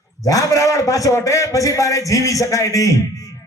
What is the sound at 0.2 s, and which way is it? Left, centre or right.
A man's voice, left.